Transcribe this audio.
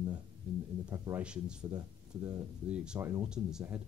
In the preparations for the exciting autumn that's ahead.